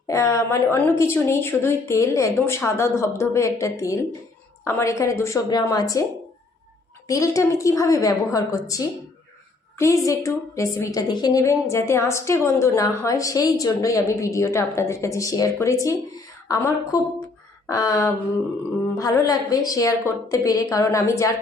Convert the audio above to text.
মানে অন্য কিছু নেই, শুধুই তেল, একদম সাদা ধবধবে একটা তেল। আমার এখানে 200 গ্রাম আছে। তেলটা আমি কিভাবে ব্যবহার করছি প্লিজ একটু রেসিপিটা দেখে নেবেন, যাতে আঁশটে গন্ধ না হয়, সেই জন্যই আমি ভিডিওটা আপনাদের কাছে শেয়ার করেছি। আমার খুব ভালো লাগবে শেয়ার করতে পেরে, কারণ আমি যার